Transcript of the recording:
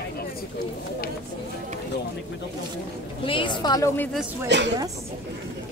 Please follow me this way, yes?